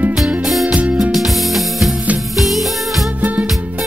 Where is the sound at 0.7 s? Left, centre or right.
Right.